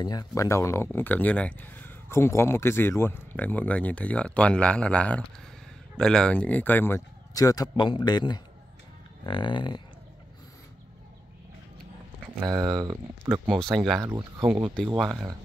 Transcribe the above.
Nhá. Ban đầu nó cũng kiểu như này, không có một cái gì luôn. Đấy, mọi người nhìn thấy chưa? Toàn lá là lá thôi. Đây là những cái cây mà chưa thắp bóng đến này. Đấy. Là được màu xanh lá luôn, không có một tí hoa.